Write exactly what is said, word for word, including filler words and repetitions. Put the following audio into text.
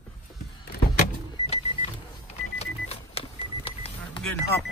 All right, we're getting hop.